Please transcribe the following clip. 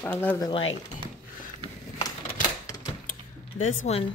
I love the light. This one